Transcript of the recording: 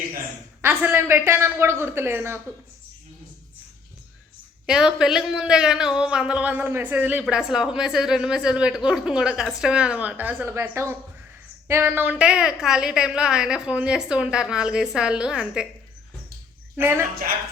అసలు నేను పెట్టానని కూడా గుర్తులేదు నాకు. ఏదో పెళ్ళికి ముందే కానీ ఓ వందల వందల మెసేజ్లు, ఇప్పుడు అసలు ఒక మెసేజ్ రెండు మెసేజ్లు పెట్టుకోవడం కూడా కష్టమే అనమాట. అసలు పెట్టము. ఏమన్నా ఉంటే ఖాళీ టైంలో ఆయనే ఫోన్ చేస్తూ ఉంటారు 4-5 సార్లు అంతే. నేను చాట్.